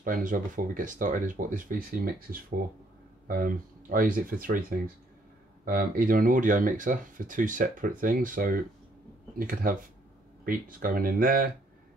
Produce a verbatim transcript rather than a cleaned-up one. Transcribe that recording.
Explain as well before we get started is what this V C Mix is for. Um, I use it for three things. Um, either an audio mixer for two separate things, so you could have beats going in there.